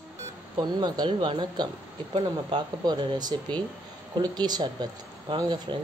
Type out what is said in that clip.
பொன்மகள் வணக்கம். இப்போ நம்ம பார்க்க போகிற ரெசிபி குலுக்கி சர்பத். வாங்க ஃப்ரெண்ட்ஸ்.